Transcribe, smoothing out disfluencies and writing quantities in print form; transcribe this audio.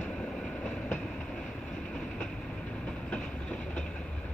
(no speech)